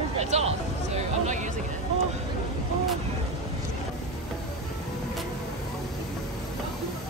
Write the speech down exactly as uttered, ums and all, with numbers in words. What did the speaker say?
It's off, so I'm not using it. Oh, oh.